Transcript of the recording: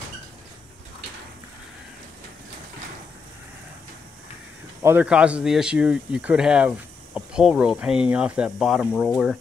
Other causes of the issue, you could have a pull rope hanging off that bottom roller.